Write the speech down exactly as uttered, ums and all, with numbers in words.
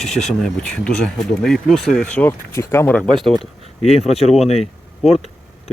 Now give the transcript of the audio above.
Чи ще що-небудь. Дуже удобно. І плюс, що в цих камерах, бачите, от є інфрачервоний порт.